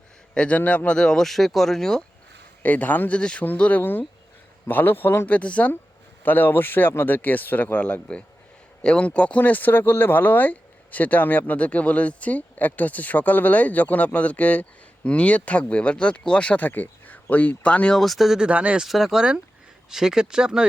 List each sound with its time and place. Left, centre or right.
0.3 s speech: centre
2.6 s speech: left
3.2 s speech: centre
3.6 s speech: left
17.9 s speech: centre
18.4 s speech: centre
18.8 s speech: centre